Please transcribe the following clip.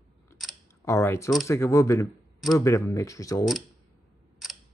Alright, so it looks like a little bit of a mixed result.